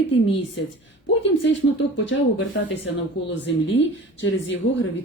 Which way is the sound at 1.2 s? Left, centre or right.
Left.